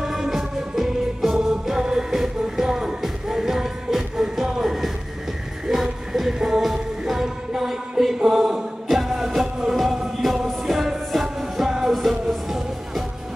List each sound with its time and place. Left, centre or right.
0.0 s music: centre